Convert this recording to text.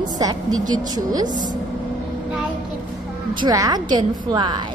Insect did you choose? Dragonfly. Dragonfly.